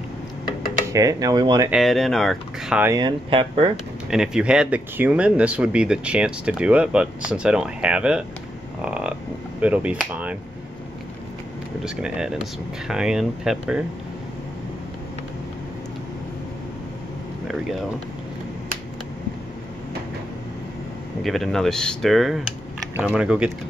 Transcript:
Okay, now we want to add in our cayenne pepper. And if you had the cumin, this would be the chance to do it, but since I don't have it, it'll be fine. We're just going to add in some cayenne pepper. There we go. Give it another stir. And I'm going to go get the